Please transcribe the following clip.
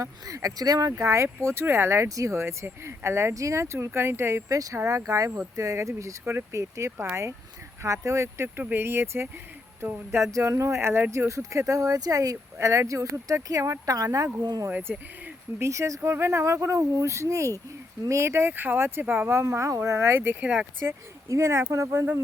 Actually আমার গায়ে প্রচুর অ্যালার্জি হয়েছে। অ্যালার্জি না চুলকানি টাইপের, সারা গায়ে ভর্তি হয়ে গেছে, বিশেষ করে পেটে, পায়ে, হাতেও একটু একটু বেরিয়েছে। তো যার জন্য অ্যালার্জি ওষুধ খেতে হয়েছে। আর এই অ্যালার্জি ওষুধটা খেয়ে আমার টানা ঘুম হয়েছে। বিশ্বাস করবেন আমার কোনো হুঁশ নেই। মেয়েটাকে খাওয়াচ্ছে বাবা মা, ওনারাই দেখে রাখছে। ইভেন এখনও পর্যন্ত।